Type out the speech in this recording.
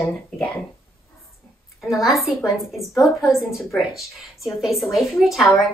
Again. And the last sequence is boat pose into bridge. So you'll face away from your tower and